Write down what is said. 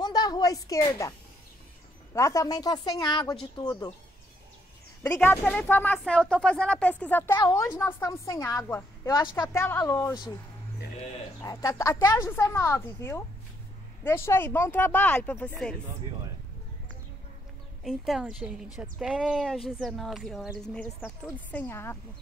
Segunda rua à esquerda. Lá também tá sem água de tudo. Obrigada pela informação. Eu tô fazendo a pesquisa até onde nós estamos sem água. Eu acho que até lá longe. É, tá, até às 19, viu? Deixa aí. Bom trabalho para vocês. 19 horas. Então, gente, até às 19 horas mesmo, tá tudo sem água.